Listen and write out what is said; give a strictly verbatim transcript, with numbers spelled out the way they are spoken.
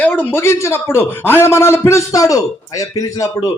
దేవుడు ముగించినప్పుడు ఆయన మనల్ని పిలుస్తాడు. అయ్యా, పిలిచినప్పుడు.